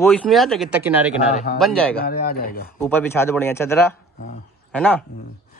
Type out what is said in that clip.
वो इसमें आता है कितना किनारे किनारे बन जाएगा, किनारे आ जाएगा। ऊपर बिछा दो बढ़िया चदरा, है ना।